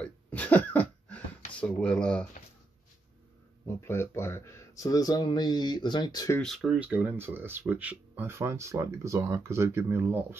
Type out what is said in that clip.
So we'll play it by ear. So there's only two screws going into this, which I find slightly bizarre because they've given me a lot of